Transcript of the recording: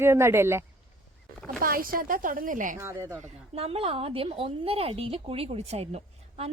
നടല്ലേ? അപ്പൊ ആയിഷാത്ത തുടങ്ങില്ലേ? അതെ, തുടങ്ങാം. നമ്മൾ ആദ്യം 1.5 അടിയിൽ കുഴി കുഴിച്ചായിരുന്നു.